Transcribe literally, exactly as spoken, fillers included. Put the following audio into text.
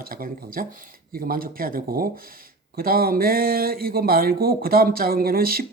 작으니까, 그죠? 이거 만족해야 되고, 그 다음에 이거 말고 그 다음 작은 거는 십.